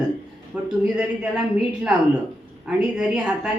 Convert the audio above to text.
पण तुम्ही जरी त्याला मीठ लावलं आणि जरी हाताने.